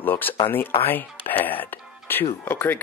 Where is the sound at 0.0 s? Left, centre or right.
Left.